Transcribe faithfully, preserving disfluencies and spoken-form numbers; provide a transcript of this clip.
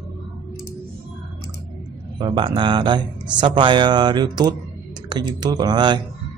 Rồi bạn à, đây, subscribe uh, YouTube, kênh YouTube của nó đây.